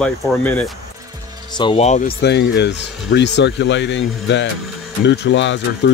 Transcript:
For a minute. So while this thing is recirculating that neutralizer through